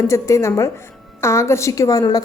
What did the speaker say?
പ്രപഞ്ചത്തെ നമ്മൾ ആകർഷിക്കുവാനുള്ള.